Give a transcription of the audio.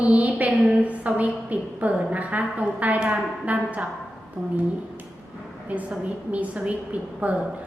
นี้เป็นสวิตช์ปิดเปิดนะคะ ตรงใต้ด้ามจับตรงนี้ เป็นสวิตช์มีสวิตช์ปิดเปิด